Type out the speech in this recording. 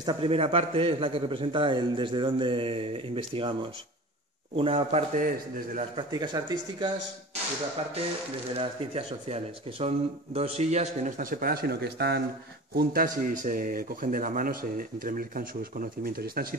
Esta primera parte es la que representa el desde dónde investigamos. Una parte es desde las prácticas artísticas y otra parte desde las ciencias sociales, que son dos sillas que no están separadas, sino que están juntas y se cogen de la mano, se entremezclan sus conocimientos. Están